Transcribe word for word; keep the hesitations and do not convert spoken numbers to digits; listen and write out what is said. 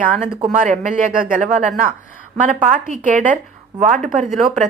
ఆనంద్ కుమార్ ఎమ్మెల్యేగా గెలవాలన్నా మన party cadre ward పరిధిలో.